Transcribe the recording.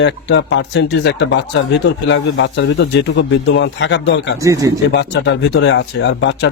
একটা পার্সেন্টেজ একটা বাচ্চার ভিতর ফেলাবে, বাচ্চার ভিতর যেটুকু বিদ্যমান থাকার দরকার জি জি এই বাচ্চাটার ভিতরে আছে। আর বাচ্চা।